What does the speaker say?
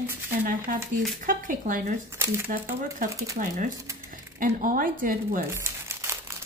And I have these cupcake liners, these leftover cupcake liners, and all I did was